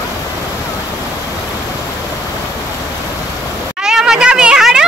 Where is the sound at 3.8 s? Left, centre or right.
Centre.